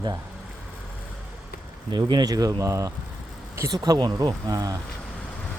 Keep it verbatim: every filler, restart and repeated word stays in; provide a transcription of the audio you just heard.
근데 여기는 지금 어, 기숙학원으로 아,